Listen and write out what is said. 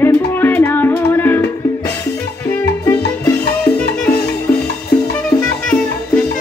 En buena hora.